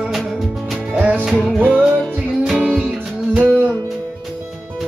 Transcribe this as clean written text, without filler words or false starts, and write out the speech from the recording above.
Asking what do you need to love?